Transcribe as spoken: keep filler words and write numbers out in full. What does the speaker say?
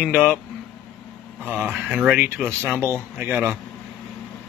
Cleaned up uh, and ready to assemble. I gotta